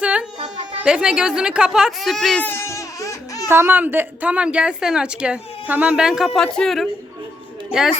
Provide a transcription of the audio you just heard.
Defne gözünü kapat, sürpriz. Tamam tamam gel sen aç gel. Tamam ben kapatıyorum. Gel.